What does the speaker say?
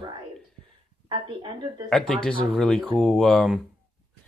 At the end of this I think this is a really cool.